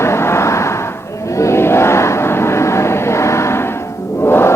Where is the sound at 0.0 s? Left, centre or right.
Left.